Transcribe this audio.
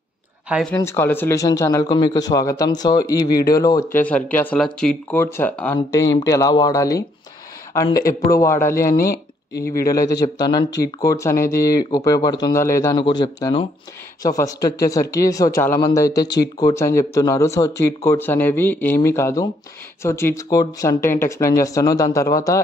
Hi friends, college solution ఛానల్కు మీకు స్వాగతం. సో ఈ వీడియోలో వచ్చేసరికి అసలు చీట్ కోడ్స్ అంటే ఏమిటి, ఎలా వాడాలి అండ్ ఎప్పుడు వాడాలి అని ఈ వీడియోలో అయితే చెప్తాను. And cheat codes అనేది ఉపయోగపడుతుందా లేదా అని కూడా చెప్తాను. సో ఫస్ట్ వచ్చేసరికి చాలామంది అయితే చీట్ కోడ్స్ అని చెప్తున్నారు. So cheat codes అనేవి ఏమీ కాదు. So cheat codes అంటే ఏంటి ఎక్స్ప్లెయిన్ చేస్తాను. దాని తర్వాత